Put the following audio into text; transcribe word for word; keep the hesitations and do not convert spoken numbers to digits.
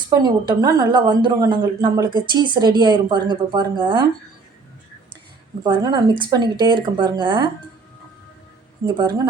பண்ணி விட்டோம்னா நல்லா வந்துருங்க. நாங்கள் நம்மளுக்கு சீஸ் ரெடி ஆயிரும் பாருங்கள். இப்போ பாருங்கள், இங்கே பாருங்கள், நான் மிக்ஸ் பண்ணிக்கிட்டே இருக்கேன் பாருங்கள். இங்கே பாருங்கள்.